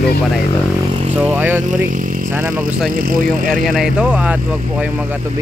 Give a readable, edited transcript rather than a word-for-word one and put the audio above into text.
Lupa na ito. So ayun muli, sana magustuhan niyo po yung area na ito at huwag po kayong mag-atubili.